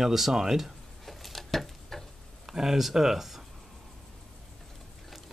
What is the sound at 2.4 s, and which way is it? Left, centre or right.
Speech, centre.